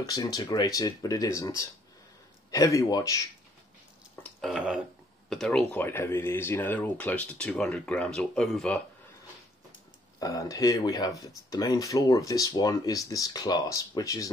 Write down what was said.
Looks integrated, but it isn't. Heavy watch, but they're all quite heavy, these, you know, they're all close to 200 grams or over. And here we have the main flaw of this one is this clasp, which is